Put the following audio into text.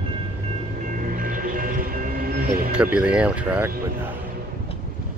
I think it could be the Amtrak, but.